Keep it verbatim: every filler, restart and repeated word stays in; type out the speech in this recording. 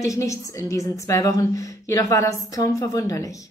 Nichts in diesen zwei Wochen, jedoch war das kaum verwunderlich.